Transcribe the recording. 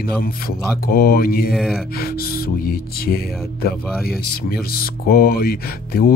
Флаконе, суете отдаваясь мирской, ты.